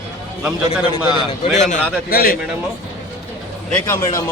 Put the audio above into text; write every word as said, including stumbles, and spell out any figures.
ನಮ್ಮ ಜೊತೆ ನಮ್ಮ ಮೇಡಮ್ ರಾಧಾ ತಿವಾರಿ ಮೇಡಮ್, ರೇಖಾ ಮೇಡಮ್.